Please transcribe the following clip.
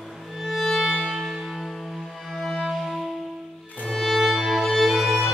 (no speech)